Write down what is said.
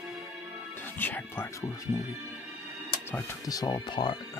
Jack Black's worst movie. So I took this all apart.